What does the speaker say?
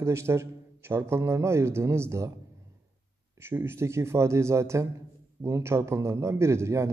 Arkadaşlar çarpanlarını ayırdığınızda şu üstteki ifadeyi zaten bunun çarpanlarından biridir. Yani